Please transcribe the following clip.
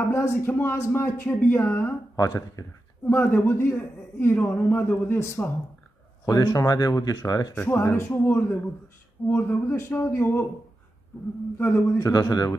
قبل از اینکه ما از مکه بیام حاجت گرفت. اومده بود ایران، اومده بود اصفهان. خودش اومده بود یا شوهرش فرستاده؟ شوهرش آورده بودش. آورده بودش یا داده بودش. جدا شده بود.